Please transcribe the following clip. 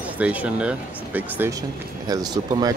Station there. It's a big station. It has a supermarket.